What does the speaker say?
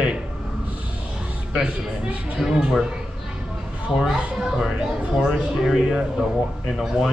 Specimens. Two were in forest area, and the one.